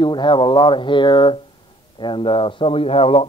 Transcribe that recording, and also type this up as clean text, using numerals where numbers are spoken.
You would have a lot of hair, and some of you have a lot.